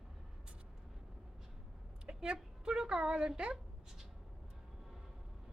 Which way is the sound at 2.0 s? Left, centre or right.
Right.